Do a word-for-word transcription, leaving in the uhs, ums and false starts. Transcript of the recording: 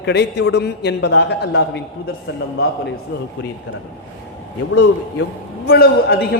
கிடைத்துவிடும் என்பதாக அல்லாஹ்வின் தூதர் ஸல்லல்லாஹு அலைஹி வஸல்லம் கூறியிருக்கிறார்கள். எவ்வளவு எவ்வளவு அதிகம்.